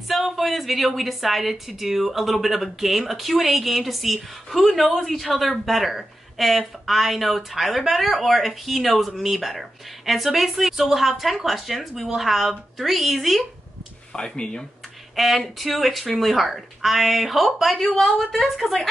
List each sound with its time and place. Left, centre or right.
0.1 s a woman's voice: centre
14.1 s speech: centre
15.1 s a woman's voice: centre